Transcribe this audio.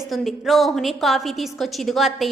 Rohini coffee తీసుకొచ్చి ఇదిగో అత్తయ్య.